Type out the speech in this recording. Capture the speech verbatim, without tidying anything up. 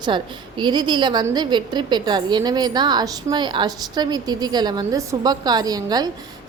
இறுதியில் வந்து வெற்றி பெற்றார். எனவே தான் அஷ்ம அஷ்டமி திதிகளை வந்து சுப காரியங்கள்.